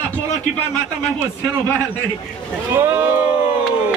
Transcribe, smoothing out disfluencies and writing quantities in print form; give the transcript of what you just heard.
Falou que vai matar, mas você não vai além.